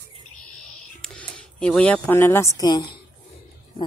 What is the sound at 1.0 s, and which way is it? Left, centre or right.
A woman's voice, centre.